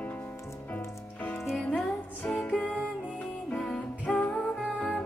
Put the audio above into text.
예나 지금이나.